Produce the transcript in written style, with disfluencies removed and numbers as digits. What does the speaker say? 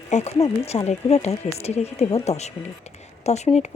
এখন আমি চালের গুঁড়াটা রেস্টে রেখে দেবো 10 মিনিট। 10 মিনিট।